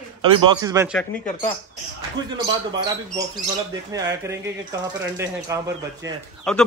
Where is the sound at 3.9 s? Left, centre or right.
Centre.